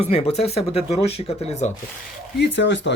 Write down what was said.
З ним, бо це все буде дорожчий каталізатор. І це ось так.